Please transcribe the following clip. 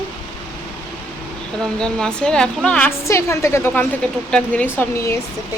রমজান মাসের এখনো আসছে এখান থেকে, দোকান থেকে টুকটাক জিনিস সব নিয়ে এসছে।